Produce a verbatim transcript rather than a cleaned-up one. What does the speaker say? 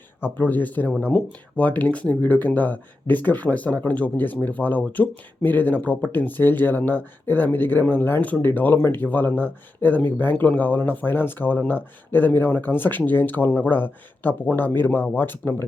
Upload చేస్తూనే ఉన్నాము. వాటి లింక్స్ని వీడియో కింద డిస్క్రిప్షన్లో ఇస్తాను. అక్కడ నుంచి ఓపెన్ చేసి మీరు ఫాలో అవ్వచ్చు. మీరు ఏదైనా ప్రాపర్టీని సేల్ చేయాలన్నా, లేదా మీ దగ్గర ఏమైనా ల్యాండ్స్ ఉండి డెవలప్మెంట్కి ఇవ్వాలన్నా, లేదా మీకు బ్యాంక్ లోన్ కావాలన్నా, ఫైనాన్స్ కావాలన్నా, లేదా మీరు ఏమైనా కన్స్ట్రక్షన్ చేయించుకోవాలన్నా కూడా తప్పకుండా మీరు మా వాట్సాప్ నెంబర్కి.